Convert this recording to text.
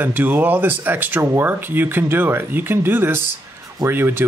And do all this extra work, you can do it. You can do this where you would do